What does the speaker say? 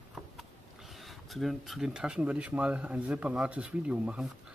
Zu den Taschen werde ich mal ein separates Video machen.